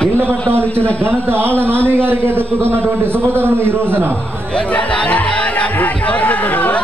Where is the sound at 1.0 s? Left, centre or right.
Right.